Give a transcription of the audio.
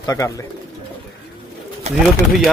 कर ले। 0311।